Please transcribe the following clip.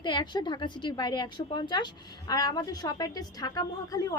100, ঢাকা সিটির বাইরে 150। আর আমাদের শপ অ্যাড্রেস ঢাকা মহাখালী।